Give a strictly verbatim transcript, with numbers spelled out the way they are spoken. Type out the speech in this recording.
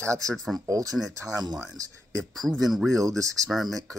Captured from alternate timelines. If proven real, this experiment could